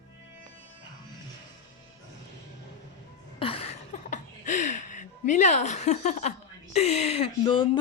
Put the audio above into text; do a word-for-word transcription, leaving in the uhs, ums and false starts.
Mila. Dondu.